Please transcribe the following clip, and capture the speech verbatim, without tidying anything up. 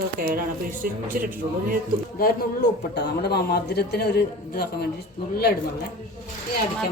കേടാണ്. അപ്പോൾ ഇച്ചിരി ഇട്ടിട്ടുള്ളൂ. ഇനി തു- ഇതായിരുന്നു നുള്ളു ഉപ്പിട്ടോ. നമ്മുടെ മ- മധുരത്തിന് ഒരു ഇതാക്കാൻ വേണ്ടി നുള്ള ഇടുന്നുള്ളേ. ഇനി അടിക്കാൻ.